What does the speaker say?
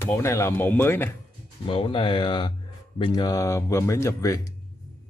Mẫu này là mẫu mới này. Mẫu này mình vừa mới nhập về.